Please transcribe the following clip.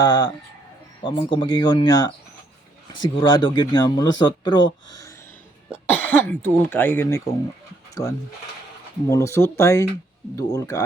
Wa man ko magingon nga sigurado gyud nga molusot, pero duol kaayo gini kung kuan molusotay, duol.